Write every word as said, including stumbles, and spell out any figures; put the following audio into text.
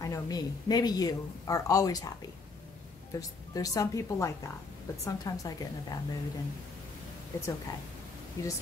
I know me, maybe you are always happy. There's, there's some people like that, but sometimes I get in a bad mood and it's okay. You just